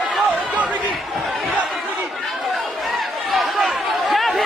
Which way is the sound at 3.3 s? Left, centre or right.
Centre.